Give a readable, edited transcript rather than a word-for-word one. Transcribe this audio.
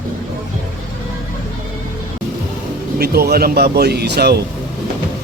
Bituka ng baboy, isaw.